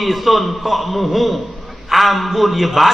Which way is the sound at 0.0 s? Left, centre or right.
Centre.